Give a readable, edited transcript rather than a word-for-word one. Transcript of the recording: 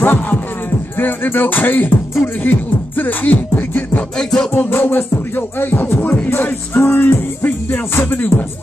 Down MLK, through the hill, to the E, picking up A double O S Studio A on 28th Street, beating down 70 West.